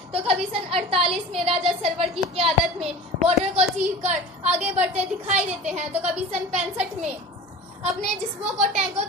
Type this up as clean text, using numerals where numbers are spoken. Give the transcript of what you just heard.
तो कभी सन 48 में राजा सरवर की क़यादत में बॉर्डर को चीर कर आगे बढ़ते दिखाई देते हैं, तो कभी सन 65 में अपने जिस्मों को टैंकों।